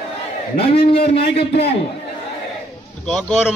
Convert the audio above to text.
నవీన్ గారి నాయకత్వం. గోకవరం.